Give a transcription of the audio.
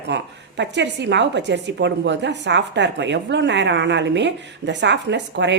இருக்கும். பச்சரிசி, மாவு பச்சரிசி போடும்போது தான் சாஃப்டாக இருக்கும். எவ்வளோ நேரம் ஆனாலுமே இந்த சாஃப்ட்னஸ் குறைய.